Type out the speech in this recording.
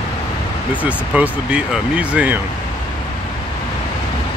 This is supposed to be a museum.